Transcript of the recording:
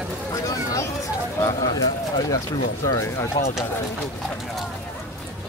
Yes, we will. Sorry, I apologize.